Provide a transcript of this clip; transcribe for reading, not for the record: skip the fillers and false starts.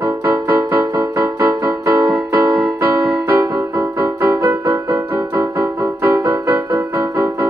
(no speech)